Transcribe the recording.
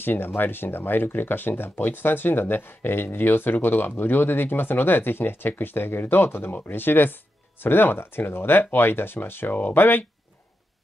診断、マイル診断、マイルクレカ診断、ポイント差診断で、利用することが無料でできますので、ぜひね、チェックしてあげるととても嬉しいです。それではまた次の動画でお会いいたしましょう。バイバイ。